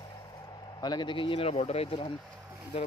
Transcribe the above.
हालांकि देखिए ये मेरा बॉर्डर है, इधर हम इधर।